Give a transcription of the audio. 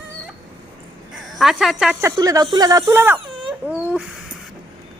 আচ্ছা আচ্ছা আচ্ছা, তুলে দাও, তুলে দাও, তুলে দাও। উফ।